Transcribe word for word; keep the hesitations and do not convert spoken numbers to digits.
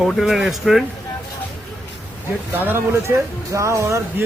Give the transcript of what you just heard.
Hotel and restaurant. যে দাদারা বলেছে যা অর্ডার দিয়ে।